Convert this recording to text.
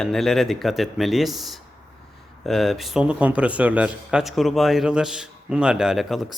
Nelere dikkat etmeliyiz? Pistonlu kompresörler kaç gruba ayrılır? Bunlarla alakalı.